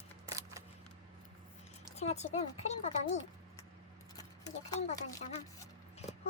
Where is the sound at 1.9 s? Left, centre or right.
Left.